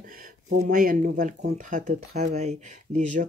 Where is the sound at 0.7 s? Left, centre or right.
Right.